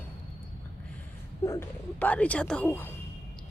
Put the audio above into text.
ನೋಡ್ರಿ, ಪಾರಿಜಾತ ಹೂವು.